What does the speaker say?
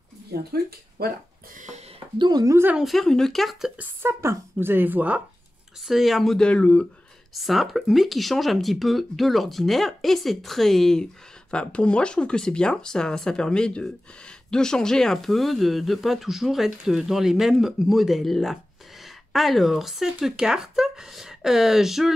Il y a un truc, voilà. Donc, nous allons faire une carte sapin. Vous allez voir, c'est un modèle simple, mais qui change un petit peu de l'ordinaire. Et c'est très... Enfin, pour moi, je trouve que c'est bien. Ça permet de changer un peu, de ne pas toujours être dans les mêmes modèles. Alors, cette carte, je